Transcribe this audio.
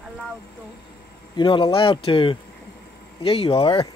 Allowed to. You're not allowed to. Yeah, you are.